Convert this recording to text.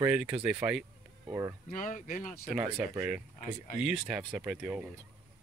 Separated because they fight, or No, they're not separated. They're not separated because you used to have separate the old ones.